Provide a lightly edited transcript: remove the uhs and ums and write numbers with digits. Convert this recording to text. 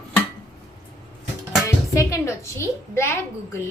And second వచ్చి black గుగ్గులు.